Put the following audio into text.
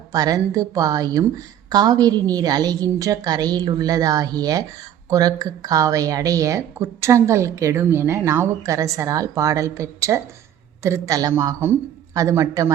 பரந்து பாயும் காவிரி நீர் அலைகின்ற கரையிலுள்ளதாகிய குரக்குக்காவை அடைய குற்றங்கள் கெடும் என நாவுக்கரசரால் பாடல் பெற்ற திருத்தலமாகும். அது மட்டும்.